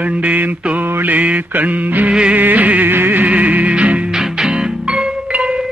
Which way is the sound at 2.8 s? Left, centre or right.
Right.